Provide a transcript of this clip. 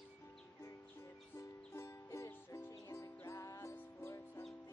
Cedar chips. It is searching in the grass for something.